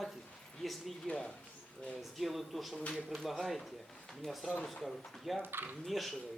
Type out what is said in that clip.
Если я сделаю то, что вы мне предлагаете, меня сразу скажут, я вмешиваюсь.